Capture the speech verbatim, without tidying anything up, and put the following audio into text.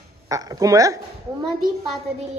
Ah, como é? Uma de pata de